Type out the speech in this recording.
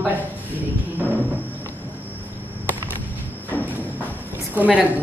पर ये देखें, इसको मैं रख दूँ।